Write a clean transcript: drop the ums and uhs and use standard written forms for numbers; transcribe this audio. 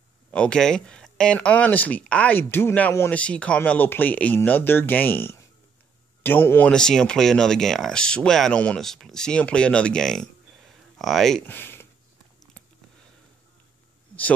Okay? And honestly, I do not want to see Carmelo play another game. Don't want to see him play another game. I swear I don't want to see him play another game. All right? So